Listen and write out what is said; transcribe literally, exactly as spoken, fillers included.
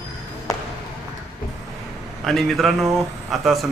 आणि मित्रांनो, आता.